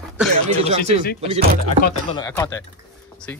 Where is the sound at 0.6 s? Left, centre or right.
Right.